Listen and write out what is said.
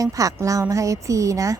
งผักเรานะคะ FC นะ